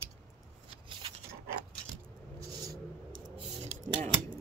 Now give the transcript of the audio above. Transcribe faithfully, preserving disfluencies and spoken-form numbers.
Now,